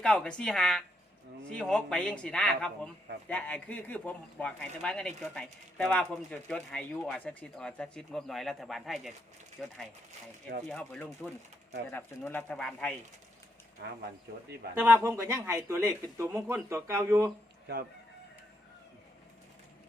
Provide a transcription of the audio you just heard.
9กับ45 46ไปยังสีหน้าครับผม ครับ จะคือผมบอกให้แต่ว่าก็ได้จดให้แต่ว่าผมจะจดให้อยู่ออดศักดิ์สิทธิ์ออดศักดิ์สิทธิ์งบหน่อยรัฐบาลไทยจะจดให้ FC เฮาไปลงทุนสนับสนุนรัฐบาลไทย หามันจดที่บ้าน แต่ว่าผมก็ยังให้ตัวเลขเป็นตัวมงคลตัวเก่าอยู่ ครับ